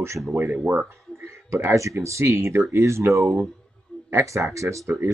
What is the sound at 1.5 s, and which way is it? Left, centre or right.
Speech, right.